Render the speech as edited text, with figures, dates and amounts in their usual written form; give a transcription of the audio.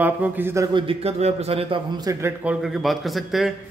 आपको किसी तरह कोई दिक्कत हो या परेशानी है तो आप हमसे डायरेक्ट कॉल करके बात कर सकते हैं।